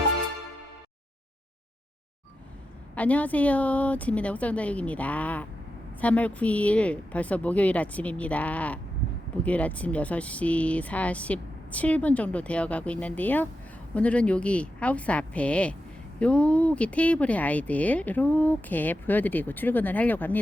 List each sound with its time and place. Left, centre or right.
2.9 s speech: centre